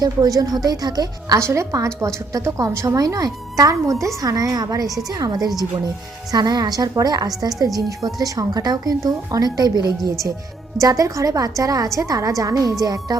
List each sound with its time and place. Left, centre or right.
0.0 s a woman's voice: right
1.4 s a woman's voice: right
10.8 s a woman's voice: right